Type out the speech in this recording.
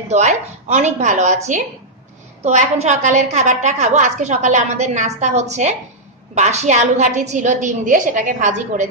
দোয়ায় অনেক ভালো আছি। তো এখন সকালের খাবারটা খাবো। আজকে সকালে আমাদের নাস্তা হচ্ছে বাসি আলু ঘাটি ছিল ডিম দিয়ে, সেটাকে ভাজি করে।